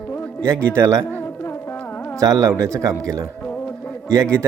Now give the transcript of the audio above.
या गीताला चाल लावण्याचं काम केलं. या गीता.